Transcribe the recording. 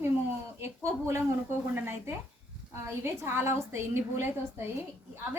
మేము ఎక్కువ పూలను కొనుక్కోకుండానైతే ఇవే చాలా వస్తాయి, ఇన్ని పూలు అయితే వస్తాయి. అవే.